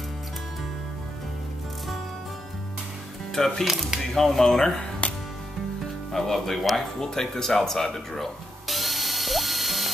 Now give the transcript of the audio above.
To appease the homeowner, my lovely wife, we'll take this outside to drill.